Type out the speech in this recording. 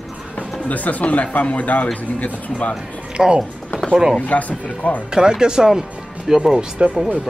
That's only like $5 more and you get the 2 bottles. Oh, hold on. You got some for the car. Can I get some? Yo, bro, step away, bro.